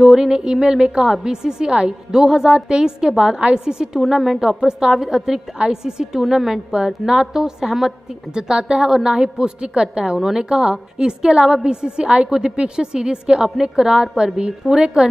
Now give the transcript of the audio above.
जोहरी ने ईमेल में कहा, बीसीसीआई 2023 के बाद आईसीसी टूर्नामेंट और प्रस्तावित अतिरिक्त आईसीसी टूर्नामेंट पर न तो सहमति जताता है और न ही पुष्टि करता है। उन्होंने कहा, इसके अलावा बीसीसीआई को द्विपक्षीय सीरीज के अपने करार पर भी पूरे करने।